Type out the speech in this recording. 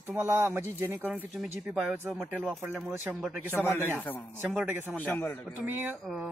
तुम्हाला म्हणजे जेणेकरून की तुम्ही जीपी बायोचं मटेरियल वापरल्यामुळे 100% समाधानी आहात. 100% समाधान. 100%. तुम्ही.